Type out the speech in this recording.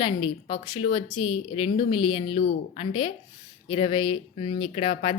అండి. పక్షులు వచ్చి 2 మిలియన్లు, అంటే 20 ఇక్కడ 10.